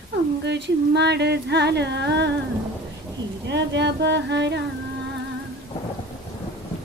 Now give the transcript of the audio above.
अंग झिम्माड झालं हिरव्या बहरा.